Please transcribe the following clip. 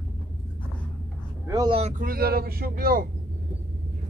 Биё, Ланд Крузера бишу, биё.